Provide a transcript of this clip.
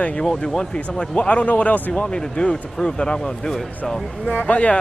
You won't do One Piece. I'm like, well, I don't know what else you want me to do to prove that I'm going to do it. So, no, but yeah.